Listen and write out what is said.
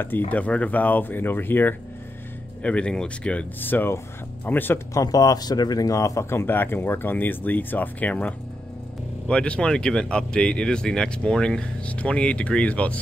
The diverter valve, and over here, everything looks good. So I'm gonna shut the pump off, shut everything off. I'll come back and work on these leaks off camera. Well, I just wanted to give an update. It is the next morning. It's 28 degrees, about